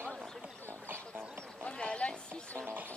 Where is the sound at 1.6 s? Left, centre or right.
Left.